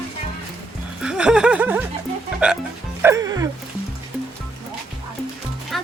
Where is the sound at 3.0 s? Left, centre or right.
Centre.